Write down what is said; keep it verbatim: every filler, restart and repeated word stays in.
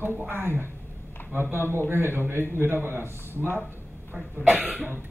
Không có ai cả. Và toàn bộ cái hệ thống đấy người ta gọi là smart factory.